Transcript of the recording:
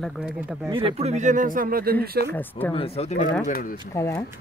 మీరు ఎప్పుడు విజయనగర సామ్రాజ్యం చూశారు? కష్టం సౌత్ ఇండియా కదా.